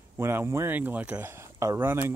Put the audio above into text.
When I'm wearing like a running